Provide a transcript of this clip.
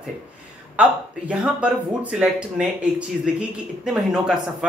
थे। अब यहां पर वूट सिलेक्ट ने एक चीज लिखी कि इतने महीनों का सफर।